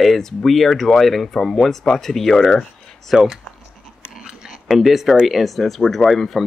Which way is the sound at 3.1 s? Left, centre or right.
Centre.